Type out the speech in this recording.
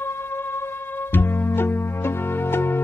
(no speech)